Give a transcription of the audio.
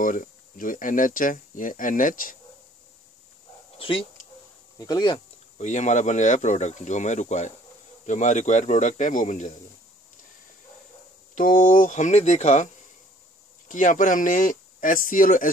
और जो NH है ये NH3 निकल गया, और ये हमारा बन गया प्रोडक्ट जो हमें रिक्वायर, जो हमारा रिक्वायर्ड प्रोडक्ट है वो बन जाएगा। तो हमने देखा कि यहाँ पर हमने HCl और